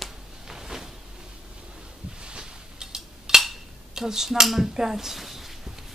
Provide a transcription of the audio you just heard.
Толщина 0,5.